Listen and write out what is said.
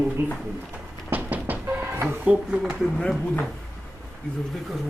Одну секунду. Захоплювати не будемо. І завжди кажу.